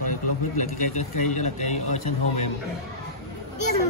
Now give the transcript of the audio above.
Chlorophyll là cái cây đó là cây san hô mềm.